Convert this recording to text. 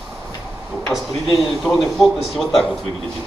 Распределение электронной плотности вот так вот выглядит.